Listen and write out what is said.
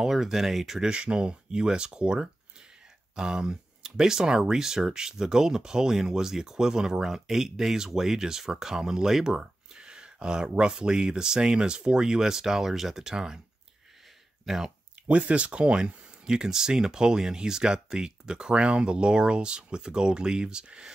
Smaller than a traditional U.S. quarter. Based on our research, the gold Napoleon was the equivalent of around 8 days' wages for a common laborer, roughly the same as 4 U.S. dollars at the time. Now, with this coin, you can see Napoleon. He's got the crown, the laurels with the gold leaves.